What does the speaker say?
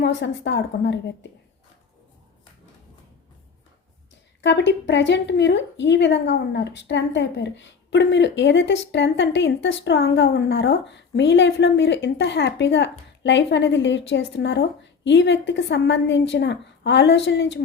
ఎమోషన్స్తో ఆడుకున్నారు ఈ వ్యక్తి. కాబట్టి ప్రజెంట్ మీరు ఈ విధంగా ఉన్నారు, స్ట్రెంగ్త్ అయిపోయారు. ఇప్పుడు మీరు ఏదైతే స్ట్రెంగ్త్ అంటే ఇంత స్ట్రాంగ్గా ఉన్నారో, మీ లైఫ్లో మీరు ఇంత హ్యాపీగా లైఫ్ అనేది లీడ్ చేస్తున్నారో, ఈ వ్యక్తికి సంబంధించిన ఆలోచన నుంచి.